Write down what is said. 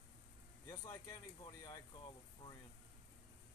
Just like anybody I call a friend.